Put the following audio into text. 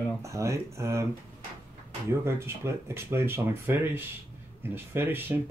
Hi, you're going to explain something in a very simple.